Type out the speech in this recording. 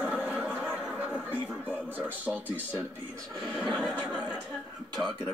Beaver bugs are salty centipedes. That's right. I'm talking